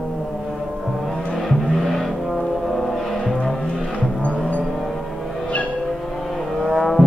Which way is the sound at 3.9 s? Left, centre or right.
Left.